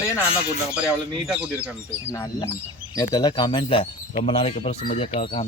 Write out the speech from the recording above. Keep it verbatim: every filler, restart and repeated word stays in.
நான் தான் கூட்டினாங்க பாரு, எவ்வளவு நீட்டா கூட்டியிருக்கான்ட்டு. நல்லா. நேத்தெல்லாம் கமெண்ட்ல ரொம்ப நாளைக்கு அப்புறம் சுமதி அக்கா.